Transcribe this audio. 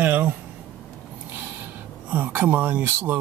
Now, oh, come on, you slow